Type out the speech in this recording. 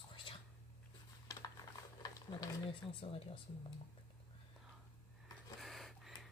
すごいじゃん。まだお姉さん座りはそのままだけど。